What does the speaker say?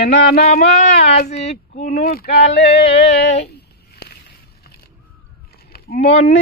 না নামাজ কোনো কালে। মন।